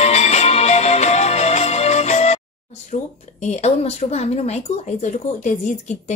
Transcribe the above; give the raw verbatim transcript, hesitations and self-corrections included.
مشروب، أول مشروب هعمله معاكم عايزه أقول لكم لذيذ جدا.